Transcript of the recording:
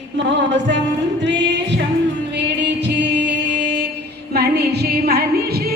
మోసం ద్వేషం విడిచి మనిషి మనిషి.